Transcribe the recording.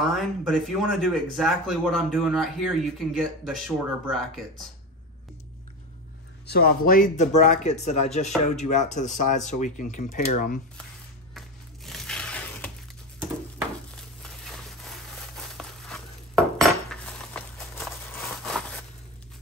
But if you want to do exactly what I'm doing right here, you can get the shorter brackets. So I've laid the brackets that I just showed you out to the side so we can compare them.